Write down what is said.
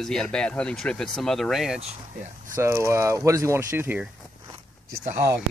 He had a bad hunting trip at some other ranch. Yeah. So what does he want to shoot here? Just a hog.